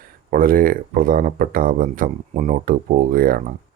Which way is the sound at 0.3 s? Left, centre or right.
Right.